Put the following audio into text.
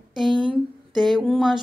em ter uma